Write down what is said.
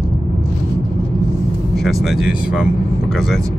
Сейчас, надеюсь, вам показать.